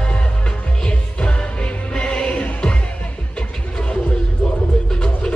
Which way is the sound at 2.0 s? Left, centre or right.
Left.